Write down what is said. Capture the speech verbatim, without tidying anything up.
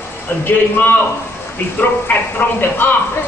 អញ្ជើញមកពីគ្រប់ខេត្តក្រុងទាំងអស់។